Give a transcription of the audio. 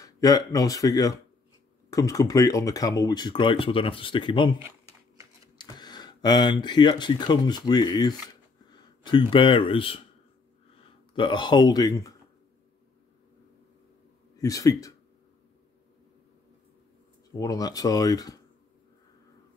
Yeah, nice figure. Comes complete on the camel, which is great, so I don't have to stick him on. And he actually comes with two bearers that are holding his feet. So one on that side,